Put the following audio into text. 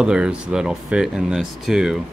Others that'll fit in this too.